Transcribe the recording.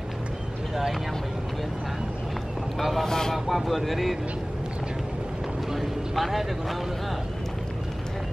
Bây giờ anh em mình đi ăn sáng. Vào qua vườn cái đi. Bán hết rồi còn đâu nữa.